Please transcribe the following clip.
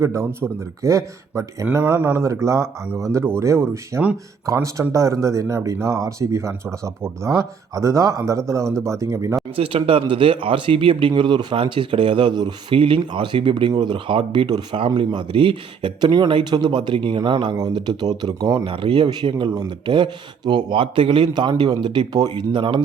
டவுன்ஸும் இருந்திருக்கு. பட் என்ன வேணால் நடந்திருக்கலாம். அங்கே வந்துட்டு ஒரே ஒரு விஷயம் கான்ஸ்டண்ட்டாக இருந்தது என்ன அப்படின்னா ஆர்சிபி ஃபேன்ஸோட சப்போர்ட் தான். அதுதான் அந்த இடத்துல வந்து பார்த்திங்க அப்படின்னா கன்சிஸ்டண்ட்டாக இருந்தது. ஆர்சிபி அப்படிங்கிறது ஒரு ஃப்ரான்ச்சைஸ் கிடையாது, அது ஒரு ஃபீலிங். ஆர்சிபி அப்படிங்கிறது ஒரு ஹார்ட் பீட், ஒரு ஃபேமிலி மாதிரி. எத்தனையோ நைட்ஸ் வந்து பார்த்துருக்கீங்கன்னா நாங்கள் வந்துட்டு தோற்றுருக்கோம். நிறைய விஷயங்கள் வந்துட்டு வார்த்தைகளையும் தாண்டி வந்துட்டு இப்போது இந்த நடந்த.